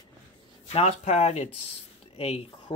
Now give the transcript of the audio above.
Mouse pad, it's a